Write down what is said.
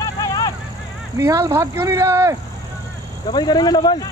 निहाल भाग क्यों नहीं रहा है? डबल करेंगे, डबल।